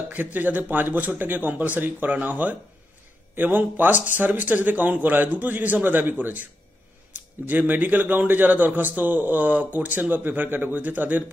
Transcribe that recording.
ক্ষেত্রে যাতে 5 বছরটাকে কম্পালসারি করা না হয় এবং পাস্ট সার্ভিসটা যাতে কাউন্ট করা হয়, দুটো জিনিস আমরা দাবি করেছি। যে মেডিকেল গ্রাউন্ডে যারা দরখাস্ত করছেন বা প্রেফার ক্যাটাগরিতে, তাদের